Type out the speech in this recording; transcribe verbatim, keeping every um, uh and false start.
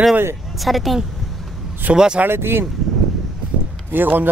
कितने बजे? साढ़े तीन। सुबह साढ़े तीन। ये कौन सा?